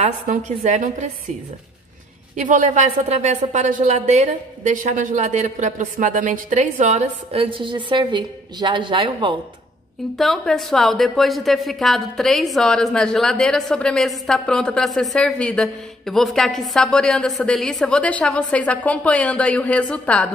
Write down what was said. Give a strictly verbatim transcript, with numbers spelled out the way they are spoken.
Se não quiser, não precisa. E vou levar essa travessa para a geladeira, deixar na geladeira por aproximadamente três horas antes de servir. Já já eu volto. Então, pessoal, depois de ter ficado três horas na geladeira, a sobremesa está pronta para ser servida. Eu vou ficar aqui saboreando essa delícia, vou deixar vocês acompanhando aí o resultado.